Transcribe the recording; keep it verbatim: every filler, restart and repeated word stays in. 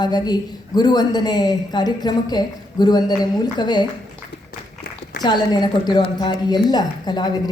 ಹಾಗಾಗಿ ಗುರುವಂದನೆ ಕಾರ್ಯಕ್ರಮಕ್ಕೆ ಗುರುವಂದನೆ ಮೂಲಕವೇ ಚಾಲನೆಯನ್ನು ಕೊಟ್ಟಿರುವಂತಹ ಈ ಎಲ್ಲ ಕಲಾವಿದರಿಗೆ.